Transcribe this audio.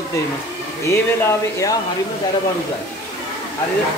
එහෙම ඒ වෙලාවේ එයා හරිම සැරපරුසයි. හරිද?